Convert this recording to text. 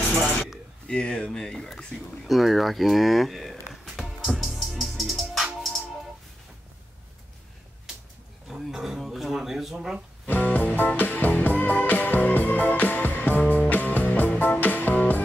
Yeah, man, you already see what we on. You know you're rocking, man. Yeah. You see it. Which one? This one, bro?